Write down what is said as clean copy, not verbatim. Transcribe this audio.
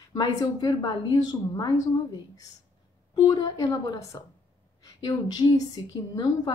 Mas eu verbalizo mais uma vez. Pura elaboração. Eu disse que não